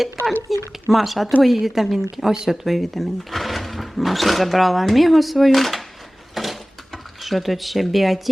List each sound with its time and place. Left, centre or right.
0.5 s a woman's voice: centre
2.6 s speech: centre
6.3 s mechanisms: centre